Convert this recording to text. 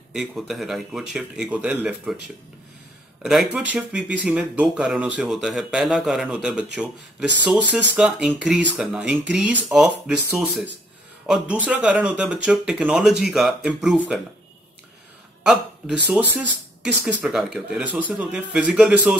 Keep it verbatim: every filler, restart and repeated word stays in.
एक होता है राइटवर्ड शिफ्ट, एक होता है leftward shift. Rightward shift P P C में दो कारणों से होता है। पहला कारण होता है बच्चों रिसोर्सेस का इंक्रीज करना, increase of resources, और दूसरा कारण होता है बच्चों टेक्नोलॉजी का इंप्रूव करना। अब रिसोर्सेस किस किस प्रकार के होते हैं? रिसोर्सेस होते हैं फिजिकल रिसोर्स।